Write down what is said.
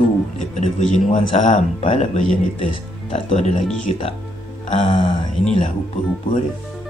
Daripada version 1 sampailah version latest. Tak tahu ada lagi ke tak. Inilah rupa-rupa dia.